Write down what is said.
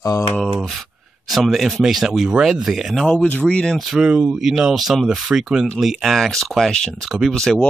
of some of the information that we read there. And I was reading through, you know, some of the frequently asked questions. Because people say, well,